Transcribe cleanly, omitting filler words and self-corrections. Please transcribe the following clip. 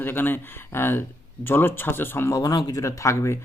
সেখানে জলোচ্ছ্বাসের সম্ভাবনাও কিছুটা থাকবে।